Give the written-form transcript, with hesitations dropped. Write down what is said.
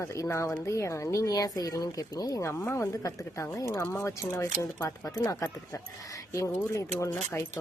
நான் வந்து நீங்கள் ஏன் செய்கிறீங்கன்னு கேட்பீங்க. எங்கள் அம்மா வந்து கற்றுக்கிட்டாங்க. எங்கள் அம்மாவை சின்ன வயசுலேருந்து பார்த்து பார்த்து நான் கற்றுக்கிட்டேன். எங்கள் ஊரில் இது ஒன்றா கை.